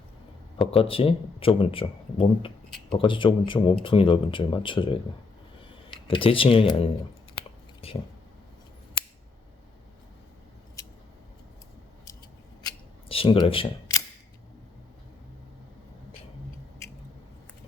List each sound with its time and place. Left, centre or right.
0.6 s speech: left
7.3 s a sound: left
12.6 s camera: left